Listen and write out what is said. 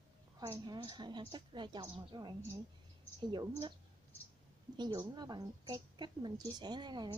Khoan hả, hãy cắt ra trồng mà các bạn hãy dưỡng nó, hãy dưỡng nó bằng cái cách mình chia sẻ này.